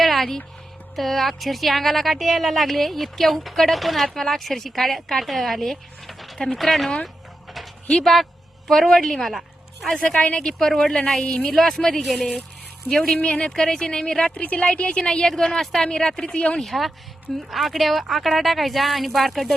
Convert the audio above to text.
आली तर अक्षरशी अंगाला काटे यायला लागले. इतक्या कडक उन्हात मला अक्षरशी काट आले. तर मित्रांनो, ही बाग परवडली मला, असं काही नाही की परवडलं नाही. मी लॉसमध्ये गेले. जेवढी मेहनत करायची नाही, मी रात्रीची लाईट यायची नाही 1-2 वाजता, आम्ही रात्रीची येऊन ह्या आकड्यावर आकडा टाकायचा आणि बारकं.